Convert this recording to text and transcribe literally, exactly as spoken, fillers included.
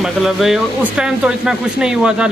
मतलब उस टाइम तो इतना कुछ नहीं हुआ था।